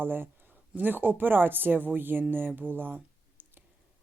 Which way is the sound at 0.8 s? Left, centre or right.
Right.